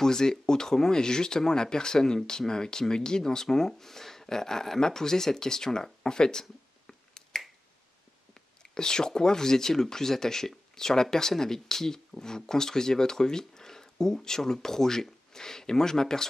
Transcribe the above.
Posée autrement, et justement la personne qui me guide en ce moment m'a posé cette question-là. En fait, sur quoi vous étiez le plus attaché? Sur la personne avec qui vous construisiez votre vie ou sur le projet? Et moi, je m'aperçois